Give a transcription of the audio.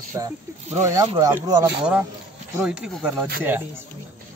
Bro. ஏன் bro அப்புறம் எல்லாம் போகிறோம் ப்ரோ? இட்லி குக்கரில் வச்சு.